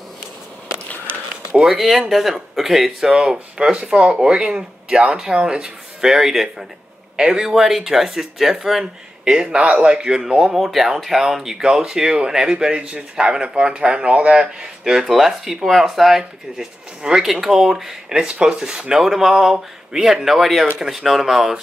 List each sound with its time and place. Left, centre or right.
1.6 s speech: centre
7.2 s speech: centre
7.5 s speech: centre
9.3 s speech: centre